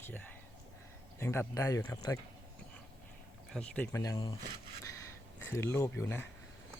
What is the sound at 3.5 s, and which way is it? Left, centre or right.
Speech, centre.